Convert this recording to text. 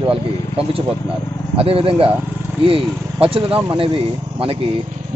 వాళ్ళకి పంపించబోతున్నారు. అదేవిధంగా ఈ పచ్చదనం అనేది మనకి.